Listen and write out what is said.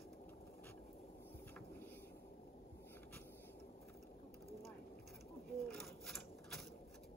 Good boy. Good boy.